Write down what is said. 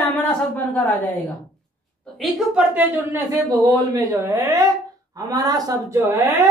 हमारा शब्द बनकर आ जाएगा। तो एक प्रत्यय जुड़ने से भूगोल में जो है हमारा शब्द जो है।